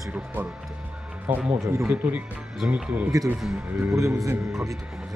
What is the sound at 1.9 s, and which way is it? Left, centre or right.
Speech, right.